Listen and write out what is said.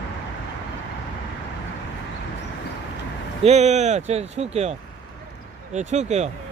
예, 제가 치울게요. 예, 치울게요.